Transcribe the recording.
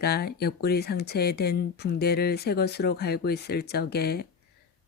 옆구리 상처에 댄 붕대를 새 것으로 갈고 있을 적에.